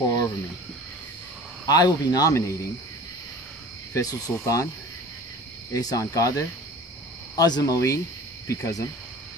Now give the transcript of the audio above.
Pour over me. I will be nominating Faisal Sultan, Ehsan Qadir, Azam Ali, because.